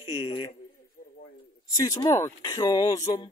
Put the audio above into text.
Here. See you tomorrow, Cosm.